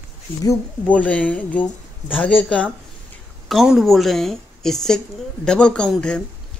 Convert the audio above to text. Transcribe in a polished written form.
View बोल रहे हैं, जो धागे का काउंट बोल रहे हैं, इससे डबल काउंट है।